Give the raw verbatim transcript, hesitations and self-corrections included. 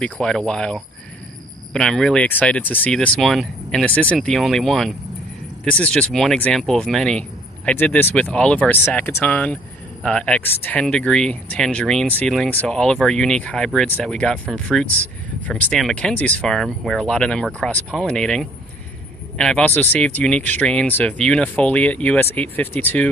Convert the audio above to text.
Be quite a while. But I'm really excited to see this one, and this isn't the only one. This is just one example of many. I did this with all of our Sacaton uh, X ten degree tangerine seedlings, so all of our unique hybrids that we got from fruits from Stan McKenzie's farm, where a lot of them were cross-pollinating. And I've also saved unique strains of Unifoliate U S eight fifty-two.